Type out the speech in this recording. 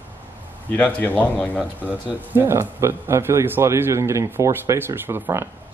You'd have to get long lug nuts, but that's it. Yeah, but I feel like it's a lot easier than getting 4 spacers for the front.